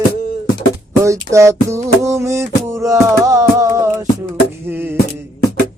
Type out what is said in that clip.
হইতা তুমি পুরা সুখী।